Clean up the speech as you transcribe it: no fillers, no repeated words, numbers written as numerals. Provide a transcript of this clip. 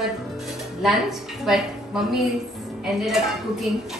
Lunch, but mummy ended up cooking.